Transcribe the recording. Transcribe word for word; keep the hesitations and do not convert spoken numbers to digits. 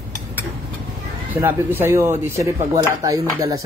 Sinabi ko sa'yo, Desiree, pag wala tayong nadala sa